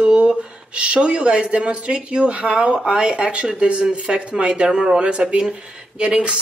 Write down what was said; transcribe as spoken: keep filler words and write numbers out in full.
To show you guys, demonstrate you how I actually disinfect my derma rollers. I've been getting